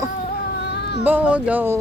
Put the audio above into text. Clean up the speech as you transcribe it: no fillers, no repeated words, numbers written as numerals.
Bodo.